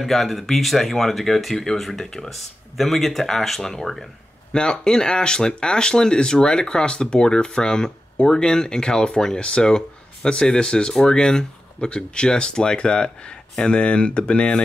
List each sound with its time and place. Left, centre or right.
0.0 s speech: centre